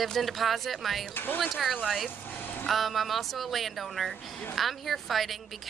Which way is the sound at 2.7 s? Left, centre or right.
Centre.